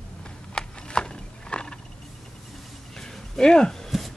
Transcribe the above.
Yeah.